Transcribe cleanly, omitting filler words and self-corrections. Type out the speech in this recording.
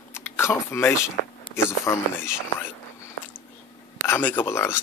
Confirmation is affirmation, right? I make up a lot of